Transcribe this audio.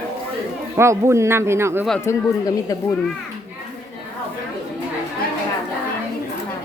เว้าบุญนำพี่น้องเอ้ยเว้าถึงบุญก็มีแต่บุญ